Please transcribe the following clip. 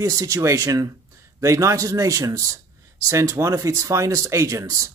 Situation, the United Nations sent one of its finest agents,